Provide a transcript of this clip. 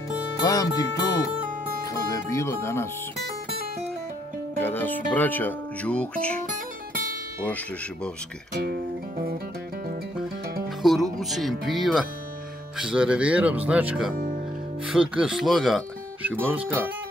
Pamtim to kao da je bilo danas, kada su braća Đukić ošli Šibovske. U ruci im piva, za reverom značka FK Sloga Šibovska.